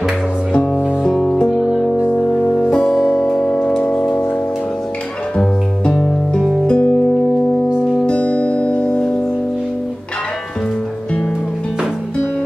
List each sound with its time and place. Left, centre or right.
0.5 s music: left
1.1 s music: centre
2.1 s music: left
2.8 s music: centre
3.3 s music: centre
5.9 s music: centre
6.7 s music: left
8.2 s music: left